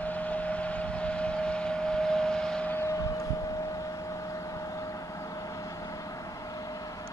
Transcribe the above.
(no speech)